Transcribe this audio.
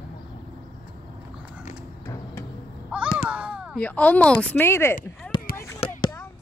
Oh! You almost made it. I don't like when I bounce.